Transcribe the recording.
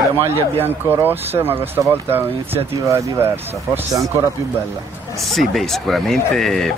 Le maglie biancorosse, ma questa volta è un'iniziativa diversa, forse ancora più bella. Sì, beh, sicuramente.